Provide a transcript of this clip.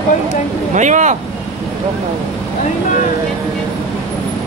महिमा।